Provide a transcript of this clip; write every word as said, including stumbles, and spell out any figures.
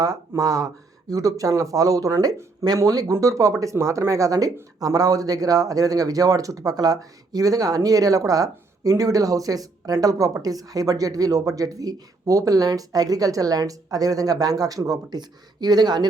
మా YouTube channel follow అవుతుండండి. మేము only Guntur properties మాత్రమే కాదండి, అమరావతి దగ్గర, అదేవిధంగా విజయవాడ చుట్టుపక్కల, ఈ విధంగా అన్ని ఏరియాలో కూడా individual houses, rental properties, high బడ్జెట్వి, లో బడ్జెట్వి, open lands, agriculture lands, అదేవిధంగా bank auction properties, ఈ విధంగా అన్ని.